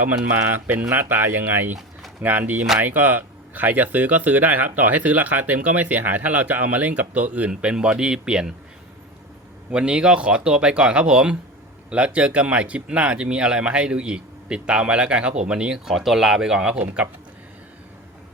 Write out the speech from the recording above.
มันมาเป็นหน้าตายังไง งานดีไหมก็ใครจะซื้อก็ซื้อได้ครับ ต่อให้ซื้อราคาเต็มก็ไม่เสียหาย ถ้าเราจะเอามาเล่นกับตัวอื่นเป็น body เปลี่ยน วันนี้ก็ขอตัวไปก่อนครับผม แล้วเจอกันใหม่คลิปหน้าจะมีอะไรมาให้ดูอีก ติดตามไว้แล้วกันครับผมวันนี้ขอตัวลาไปก่อนครับผมกับ